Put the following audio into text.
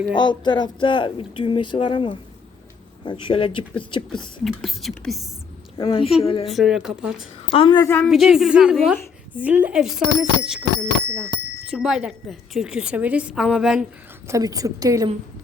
Alt tarafta bir düğmesi var ama. Bak şöyle cıppıs cıppıs. Cıpıs cıpıs. Hemen şöyle. Şöyle kapat. Amca sen Bir de zil var. Zil efsane ses çıkarıyor mesela. Türk bayraklı. Türk'ü severiz ama ben tabii Türk değilim.